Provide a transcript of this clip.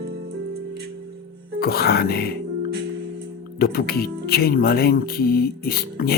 Kochany, dopóki cień maleńki istnieje.